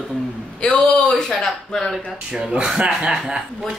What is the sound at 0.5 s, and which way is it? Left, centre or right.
Speech, centre.